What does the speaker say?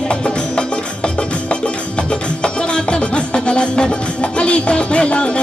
दमादम मस्त कलंदर अली का पहला।